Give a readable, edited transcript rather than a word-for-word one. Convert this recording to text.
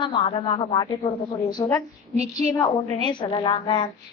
மாதமாக மாற்றி கொடுக்கக்கூடிய சூழல் நிச்சயமா ஒன்றுனே சொல்லலாங்க.